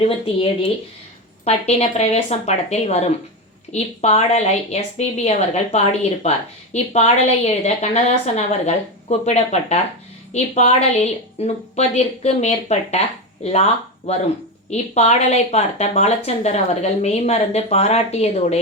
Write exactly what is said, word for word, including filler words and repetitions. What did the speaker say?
எழுபத்தி ஏழில் பட்டின பிரவேசம் படத்தில் வரும். இப்பாடலை எஸ்பிபி அவர்கள் பாடியிருப்பார். இப்பாடலை எழுத கண்ணதாசன் அவர்கள் கூப்பிடப்பட்டார். இப்பாடலில் முப்பதிற்கு மேற்பட்ட லா வரும். இப்பாடலை பார்த்த பாலச்சந்தர் அவர்கள் மெய்மறந்து பாராட்டியதோடு.